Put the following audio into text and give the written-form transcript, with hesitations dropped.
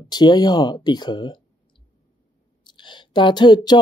thiab yog tim khawv. Tas thawj coj.